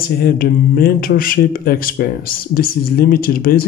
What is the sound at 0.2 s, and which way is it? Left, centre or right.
Speech, left.